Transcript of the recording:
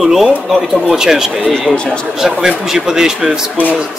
No i to było ciężkie. I, że tak powiem, później podjęliśmy wspólną